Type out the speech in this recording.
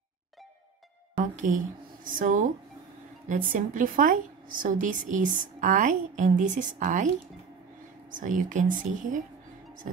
Okay, so let's simplify. So this is I and this is I. So you can see here. So